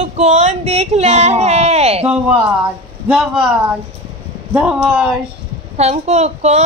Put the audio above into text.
कौन देख रहा है? धवाल धवाल धवाल। हमको कौन।